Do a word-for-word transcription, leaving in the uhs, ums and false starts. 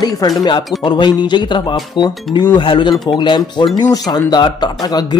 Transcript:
Front में आपको और वहीं नीचे की तरफ आपको new halogen fog lamps और न्यू शानदार टाटा का।